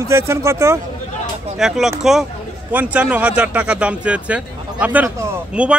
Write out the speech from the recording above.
চেয়েছেন কত? 1,55,000 টাকা দাম চেয়েছে। আপনার মোবাইল।